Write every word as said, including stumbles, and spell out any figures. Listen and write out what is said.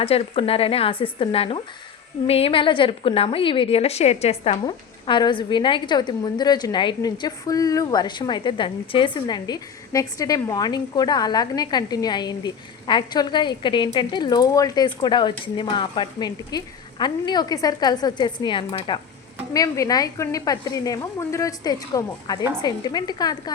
జరుపుకున్నారని ఆశిస్తున్నాను. మేము ఎలా జరుపుకున్నామో ఈ వీడియోలో షేర్ చేస్తాము. ఆ రోజు వినాయక చవితి ముందు రోజు నైట్ నుంచి ఫుల్ వర్షం అయితే దంచేసిందండి. Next day morning కూడా అలాగనే కంటిన్యూ అయ్యింది. యాక్చువల్గా ఇక్కడ ఏంటంటే లో వోల్టేజ్ కూడా వచ్చింది మా అపార్ట్మెంట్కి. అన్నీ ఒకేసారి కలిసి వచ్చేసినాయి అనమాట. మేము వినాయకుడిని పత్రినేమో ముందు రోజు తెచ్చుకోము, అదేం సెంటిమెంట్ కాదు.